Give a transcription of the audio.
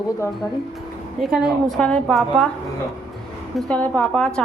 তরকারি। এখানে মুস্কানের পাপা।